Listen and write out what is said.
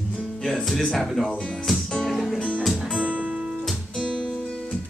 Yes, it has happened to all of us.